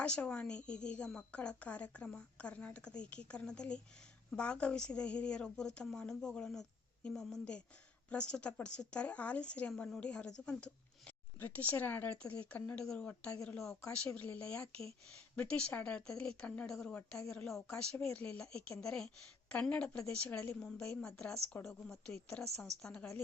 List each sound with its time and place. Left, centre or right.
0.0 s speech: centre
11.3 s speech: left
12.8 s a woman's voice: centre